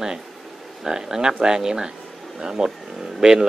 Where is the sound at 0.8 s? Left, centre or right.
Centre.